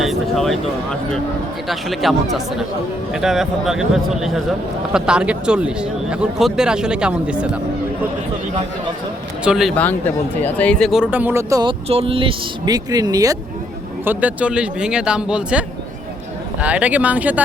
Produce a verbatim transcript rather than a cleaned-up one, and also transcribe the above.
সবাই তো আসবে। এটা আসলে কেমন চাচ্ছেন এখন? এটা এখন টার্গেট ভাই চল্লিশ হাজার। আপনার টার্গেট চল্লিশ। এখন খদ্দের আসলে কেমন দিচ্ছে দাম? চল্লিশ ভাঙতে বলছে। চল্লিশ ভাঙতে বলছে। আচ্ছা, এই যে গরুটা মূলত চল্লিশ বিক্রির নিয়ত, খদ্দের চল্লিশ ভেঙে দাম বলছে। আহ, এটা কি মাংসের?